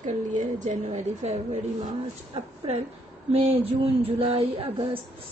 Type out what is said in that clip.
कर लिए है। जनवरी, फरवरी, मार्च, अप्रैल, मई, जून, जुलाई, अगस्त।